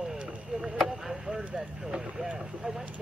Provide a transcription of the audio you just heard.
You ever heard that story? I've heard of that story, yes. I went.